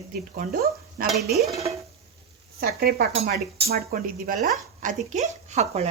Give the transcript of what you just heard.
ಇಟ್ಕೊಂಡು ನಾವಿಲ್ಲಿ ಸಕ್ಕರೆ ಪಾಕ ಮಾಡ್ಕೊಂಡಿದ್ದೀವಲ್ಲ, ಅದಕ್ಕೆ ಹಾಕೊಳ್ಳೋಣ.